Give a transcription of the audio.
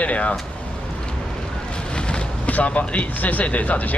尔。300，你细细块早一箱。